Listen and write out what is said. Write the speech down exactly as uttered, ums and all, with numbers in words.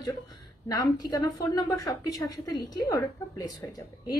জন্য নাম, ঠিকানা, ফোন নাম্বার সবকিছু একসাথে লিখলেই অর্ডারটা প্লেস হয়ে যাবে। এই।